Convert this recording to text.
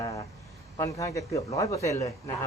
ค่อนข้างจะเกือบ100%เลยนะครับ